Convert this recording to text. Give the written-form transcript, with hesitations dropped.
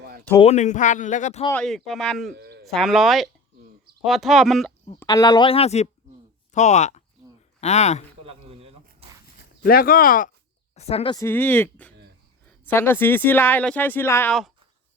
โถ1,000แล้วก็ท่ออีกประมาณ300เพราะว่าท่อมันอันละ150ท่ออ่ะ ก็หลักหมื่นเลยเนาะ แล้วก็สังกะสีอีก สังกะสีซีไลน์เราใช้ซีไลน์เอา